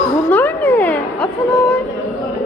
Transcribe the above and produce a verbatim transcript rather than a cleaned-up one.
Bunlar ne? Atalay.